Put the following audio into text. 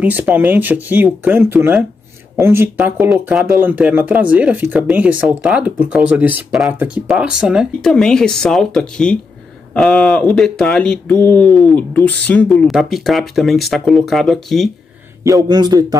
Principalmente aqui o canto, né? Onde está colocada a lanterna traseira, fica bem ressaltado por causa desse prata que passa, né? E também ressalta aqui o detalhe do símbolo da picape também que está colocado aqui e alguns detalhes.